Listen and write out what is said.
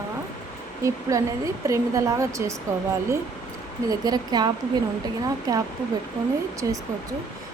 ఇప్పుడు అనేది ప్రమిదలాగా చేసుకోవాలి. మీ దగ్గర క్యాప్ గిన ఉంటే గిన క్యాప్ పెట్టుకొని చేసుకోవచ్చు.